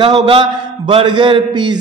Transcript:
होगा burger, pizza.